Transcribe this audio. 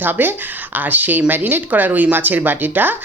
হবে। আর সেই ম্যারিনেট করা রুই মাছের বাটিটা।